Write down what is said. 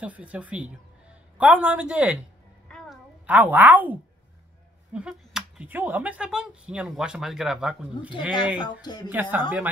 Seu filho. Qual o nome dele? Au. Au Au? Tio, ama essa banquinha, não gosta mais de gravar com ninguém. Não quer saber mais.